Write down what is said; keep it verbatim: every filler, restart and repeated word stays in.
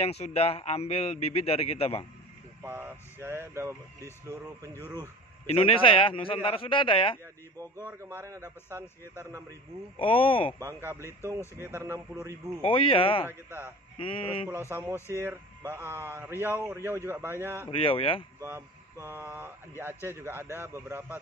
Yang sudah ambil bibit dari kita, Bang? Pas saya udah di seluruh penjuru Indonesia ya, Nusantara iya. Sudah ada ya? Ya, di Bogor kemarin ada pesan sekitar enam ribu. Oh. Bangka Belitung sekitar enam puluh ribu. Oh iya. Kita. Hmm. Terus Pulau Samosir, ba uh, Riau, Riau juga banyak. Riau ya. Ba uh, di Aceh juga ada beberapa.